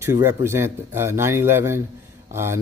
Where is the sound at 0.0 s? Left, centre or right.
Centre.